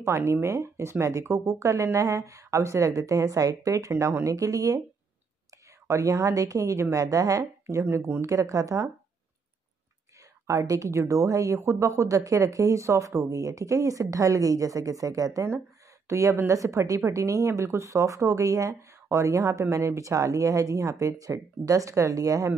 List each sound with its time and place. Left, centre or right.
0.0 s a woman's voice: right
3.9 s a woman's voice: right
5.9 s a woman's voice: right
10.4 s a woman's voice: right